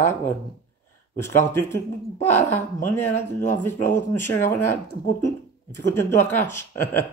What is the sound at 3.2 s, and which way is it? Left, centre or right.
Speech, centre.